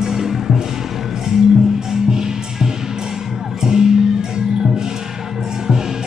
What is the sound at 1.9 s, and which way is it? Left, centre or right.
Music, centre.